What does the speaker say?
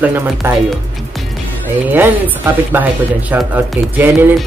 Lang naman tayo. Ayan, sa kapitbahay ko dyan, shout out kay Jenilyn.